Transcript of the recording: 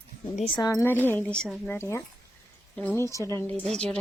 ఇది సౌందర్య, ఇది సౌందర్య. అన్నీ చూడండి. ఇది చూడండి.